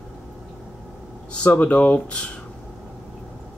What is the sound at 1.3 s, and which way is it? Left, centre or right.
Speech, left.